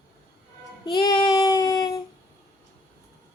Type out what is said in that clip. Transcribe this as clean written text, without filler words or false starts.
ইয়ে।